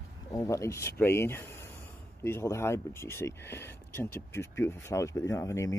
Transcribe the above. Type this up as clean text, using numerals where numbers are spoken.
All that needs spraying. These are all the hybrids, you see. They tend to produce beautiful flowers, but they don't have any immune.